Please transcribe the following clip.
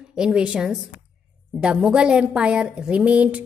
invasions, the Mughal Empire remained